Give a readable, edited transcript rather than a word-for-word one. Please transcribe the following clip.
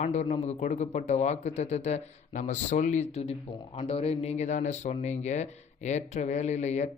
ஆண்டவர் நமக்கு கொடுக்கப்பட்ட வாக்குத்தத்தத்தை நம்ம சொல்லி துதிப்போம். ஆண்டவரே, நீங்கள் தானே சொன்னீங்க, ஏற்ற வேளையில் ஏற்ற.